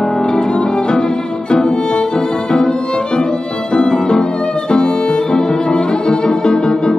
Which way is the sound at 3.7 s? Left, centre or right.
Centre.